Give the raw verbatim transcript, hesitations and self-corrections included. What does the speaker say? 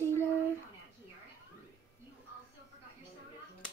Concealer.